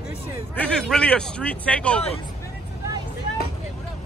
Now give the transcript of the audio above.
This is really a street takeover.